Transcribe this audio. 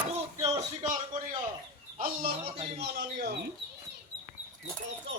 কেউ স্বীকার করিয়া আল্লাহর প্রতি ঈমান আনিয়া।